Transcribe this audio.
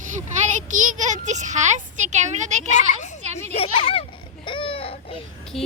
আরে কি করছিস? হাসছে, ক্যামেরা দেখে হাসছে। আমি কি?